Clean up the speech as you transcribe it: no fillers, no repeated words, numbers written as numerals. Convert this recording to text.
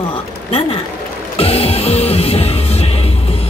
7。